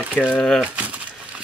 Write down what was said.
Like a